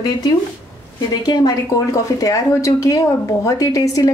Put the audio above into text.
देती हूँ। ये देखिए हमारी कोल्ड कॉफ़ी तैयार हो चुकी है और बहुत ही टेस्टी।